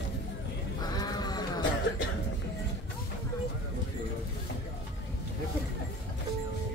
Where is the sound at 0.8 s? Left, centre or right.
Centre.